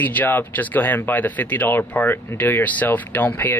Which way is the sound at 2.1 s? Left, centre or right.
Left.